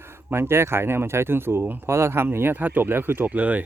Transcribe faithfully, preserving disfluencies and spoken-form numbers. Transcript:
มันแก้ไขเนี่ยมันใช้ทุนสูง เพราะเราทำอย่างเงี้ยถ้าจบแล้วคือจบเลย